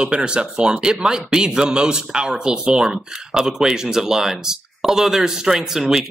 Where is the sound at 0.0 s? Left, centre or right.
Centre.